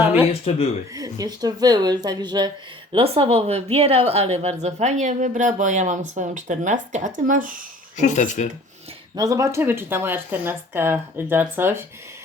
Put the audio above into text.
Przynajmniej jeszcze były. Jeszcze były, także losowo wybierał, ale bardzo fajnie wybrał, bo ja mam swoją czternastkę, a ty masz Szósteczkę. No zobaczymy, czy ta moja czternastka da coś.